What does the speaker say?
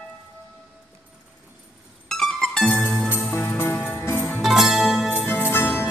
(no speech)